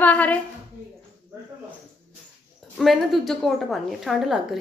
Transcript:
बाहर है। मैं ना दूजा कोट पानी है, ठंड लग रही।